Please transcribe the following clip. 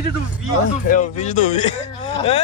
É o vídeo do vídeo.